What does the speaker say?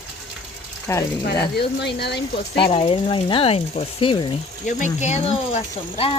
Calidad. Para Dios no hay nada imposible. Para Él no hay nada imposible. Yo me quedo asombrada.